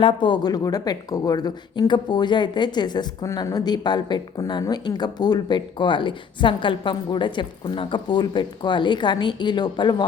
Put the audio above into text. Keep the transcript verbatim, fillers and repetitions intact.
అలా పోగులు కూడా పెట్టుకోకూడదు. ఇంకా పూజ అయితే చేసేసుకున్నాను, దీపాలు పెట్టుకున్నాను, ఇంకా పూలు పెట్టుకోవాలి. సంకల్పం కూడా చెప్పుకున్నాక పూలు పెట్టుకోవాలి. కానీ ఈ లోపల.